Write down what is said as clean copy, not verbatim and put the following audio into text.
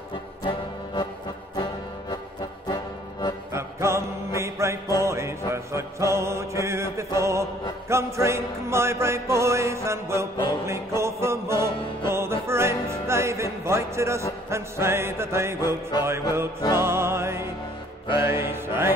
Now come, me brave boys, as I've told you before. Come drink, my brave boys, and we'll boldly call for more. For the French, they've invited us and say that they will try, will try. They say.